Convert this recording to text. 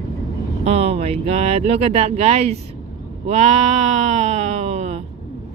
Oh my God, look at that, guys. Wow.